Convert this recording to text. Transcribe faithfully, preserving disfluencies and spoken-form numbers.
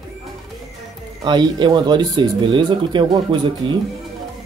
Aí é o Android seis, beleza? Cliquei em alguma coisa aqui.